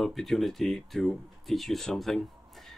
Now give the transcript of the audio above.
Opportunity to teach you something.